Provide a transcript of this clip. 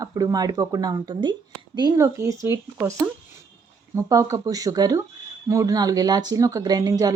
అప్పుడు మాడిపోకుండా ఉంటుంది. దీనిలోకి స్వీట్ కోసం 3/4 కప్పు షుగరు, 3-4 ఇలాచీలను ఒక గ్రైండింగ్ జార్లో.